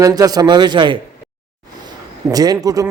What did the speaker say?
समावेश आहे. जैन कुटुंब.